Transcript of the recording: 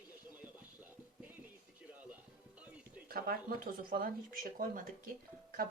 Kabartma tozu falan hiçbir şey koymadık ki.